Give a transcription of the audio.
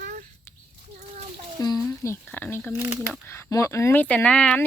นี่ข้างนี้ก็มีพี่น้องหมดมันมีแต่น้ำ